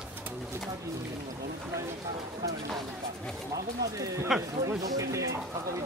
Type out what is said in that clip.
どのくらいのカロリーなのか、孫まで乗っけて運び。